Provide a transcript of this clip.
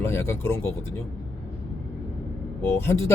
약간 그런 거거든요. 뭐 한두 달.